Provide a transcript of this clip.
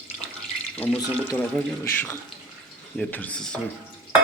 Ama sen bu tarafa gel, ışık yetersiz. Ha.